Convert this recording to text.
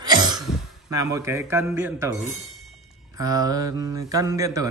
Là một cái cân điện tử. Cân điện tử.